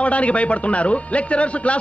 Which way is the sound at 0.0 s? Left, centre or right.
Left.